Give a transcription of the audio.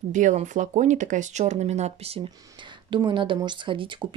В белом флаконе, такая с черными надписями. Думаю, надо, может, сходить купить.